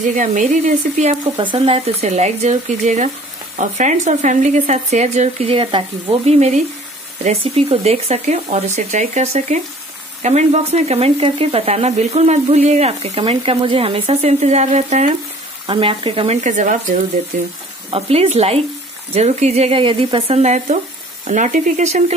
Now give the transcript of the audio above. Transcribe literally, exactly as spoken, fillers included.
मेरी रेसिपी आपको पसंद आए तो इसे लाइक जरूर कीजिएगा और फ्रेंड्स और फैमिली के साथ शेयर जरूर कीजिएगा ताकि वो भी मेरी रेसिपी को देख सकें और उसे ट्राई कर सकें। कमेंट बॉक्स में कमेंट करके बताना बिल्कुल मत भूलिएगा। आपके कमेंट का मुझे हमेशा से इंतजार रहता है और मैं आपके कमेंट का जवाब जरूर देती हूँ। और प्लीज लाइक जरूर कीजिएगा यदि पसंद आए तो। नोटिफिकेशन।